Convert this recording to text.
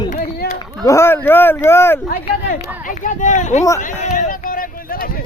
গোল গোল গোল। Uma.